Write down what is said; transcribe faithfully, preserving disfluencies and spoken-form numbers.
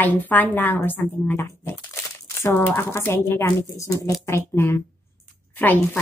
Frying pan lang or something mga like that. So, ako kasi ang ginagamit ko is yung electric na frying pan.